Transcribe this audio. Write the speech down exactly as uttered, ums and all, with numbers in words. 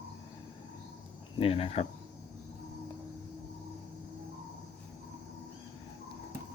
นี่นะครับ